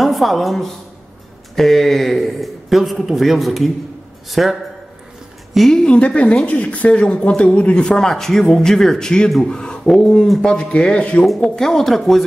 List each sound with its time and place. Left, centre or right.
0.0 s a woman's voice: centre
5.7 s speech: centre
5.9 s speech: left
10.5 s speech: centre
11.2 s speech: centre